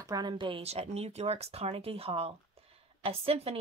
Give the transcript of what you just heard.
Brown and Beige at New York's Carnegie Hall, a symphony.